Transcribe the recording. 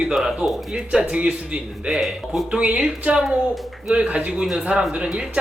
이더라도 일자 등일 수도 있는데, 보통의 일자목을 가지고 있는 사람들은 일자